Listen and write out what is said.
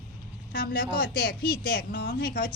ทำแล้วก็แจกพี่แจกน้องให้เขา